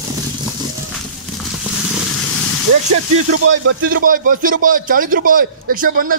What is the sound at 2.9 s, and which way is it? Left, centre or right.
Speech, right.